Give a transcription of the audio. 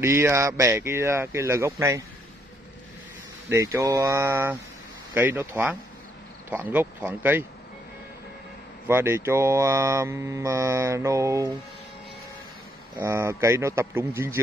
Đi bẻ cái là gốc này để cho cây nó thoáng, thoáng gốc, thoáng cây, và để cho cây nó tập trung dinh dưỡng.